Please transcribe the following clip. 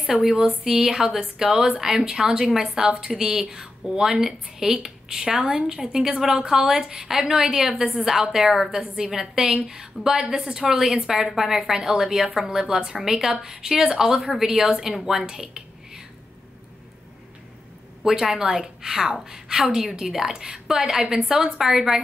So we will see how this goes. I am challenging myself to the one take challenge, I think is what I'll call it. I have no idea if this is out there or if this is even a thing, but this is totally inspired by my friend Olivia from Liv Loves Her Makeup. She does all of her videos in one take, which I'm like, how? How do you do that? But I've been so inspired by